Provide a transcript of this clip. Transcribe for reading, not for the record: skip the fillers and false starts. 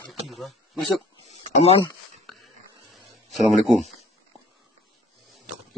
Masuk. Aman. Assalamualaikum.